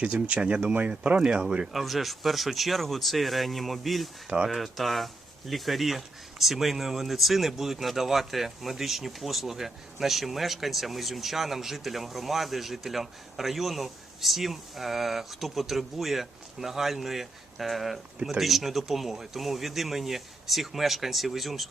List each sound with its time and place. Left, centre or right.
0.0 s speech: right
0.7 s speech: right
1.3 s speech: centre
1.7 s speech: centre